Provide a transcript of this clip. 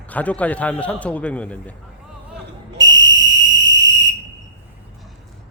가족까지 다 하면 3,500명 된대.